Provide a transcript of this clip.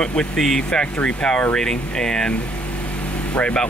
With the factory power rating and right about